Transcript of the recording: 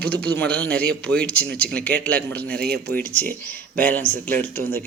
புது புது மாடல்லாம் நிறைய போயிடுச்சுன்னு வச்சுக்கோங்களேன். கேட்லாக் மாடல் நிறைய போயிடுச்சு. பேலன்ஸ் இருக்குல்ல எடுத்து வந்திருக்கேன்.